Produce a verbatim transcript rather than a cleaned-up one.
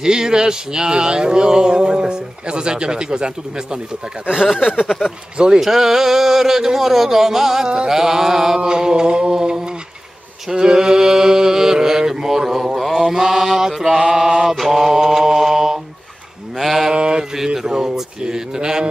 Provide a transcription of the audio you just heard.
Híres nyájról. Ez az egy, amit igazán tudunk, mert ezt tanították át. Zoli! Csörög morog a Mátrába, csörög morog a Mátrába, mert Vidróckit nem.